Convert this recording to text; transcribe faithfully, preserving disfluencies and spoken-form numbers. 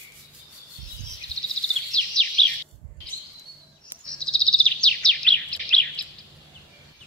(no speech)